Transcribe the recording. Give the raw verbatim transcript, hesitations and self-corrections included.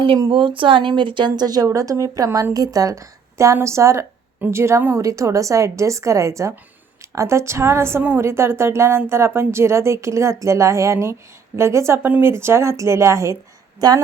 लिंबूचं आणि मिरच्यांचं जेवढं तुम्ही प्रमाण घेताल त्यानुसार जिरा मोहरी थोडंसं ॲडजस्ट करायचं. आता छान असं मोहरी तडतडल्यानंतर आपण जिरा देखील घातलेला आहे आणि लगेच आपण मिरच्या घातलेल्या आहेत. त्यानंतर.